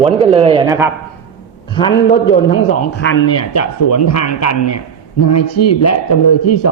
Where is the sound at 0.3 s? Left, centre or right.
Centre.